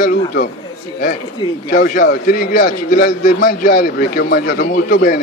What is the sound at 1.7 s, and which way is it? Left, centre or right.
A man's voice, left.